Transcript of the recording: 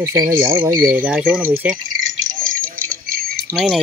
Sơn nó dở bởi vì đa số nó bị sét. Máy này.